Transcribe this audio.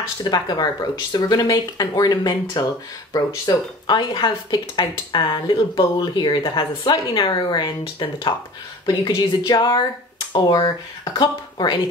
To the back of our brooch. So we're going to make an ornamental brooch. So I have picked out a little bowl here that has a slightly narrower end than the top, but you could use a jar or a cup or anything.